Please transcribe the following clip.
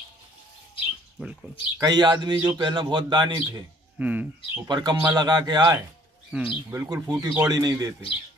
बिल्कुल। कई आदमी जो पहले बहुत दानी थे, वो परकम्मा लगा के आए, बिल्कुल फूटी कौड़ी नहीं देते।